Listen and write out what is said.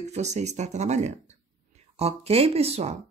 Que você está trabalhando. Ok, pessoal?